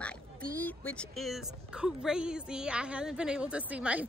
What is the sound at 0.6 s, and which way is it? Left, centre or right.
Speech, centre.